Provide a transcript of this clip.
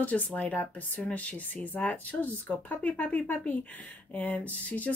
She'll just light up as soon as she sees that. She'll just go puppy, puppy, puppy. And she just